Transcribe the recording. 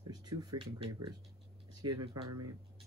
There's two freaking creepers. Excuse me, pardon me.